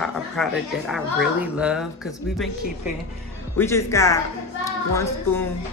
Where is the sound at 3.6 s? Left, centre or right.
Centre.